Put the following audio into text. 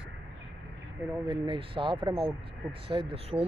You know, when I saw from outside, so